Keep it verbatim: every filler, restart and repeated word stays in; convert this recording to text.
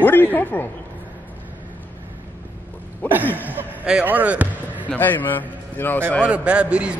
Where do you come from? What is he? Hey, all the. Hey, man. You know what I'm saying? Hey, all the bad biddies.